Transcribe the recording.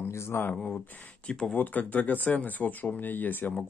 Не знаю, ну, вот, типа вот как драгоценность, вот что у меня есть, я могу.